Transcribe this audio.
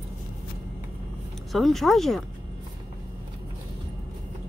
So we can charge it.